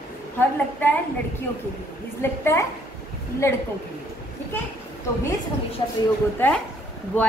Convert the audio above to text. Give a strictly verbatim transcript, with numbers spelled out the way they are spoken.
हर लगता है लड़कियों के लिए, हिज लगता है लड़कों के लिए, ठीक है। तो हिज हमेशा प्रयोग होता है बॉय।